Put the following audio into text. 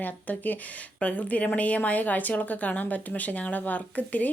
അത്രയ്ക്ക് പ്രകൃതി രമണീയമായ കാഴ്ചകളൊക്കെ കാണാൻ പറ്റും. പക്ഷേ ഞങ്ങളെ വർക്ക് ഇത്തിരി.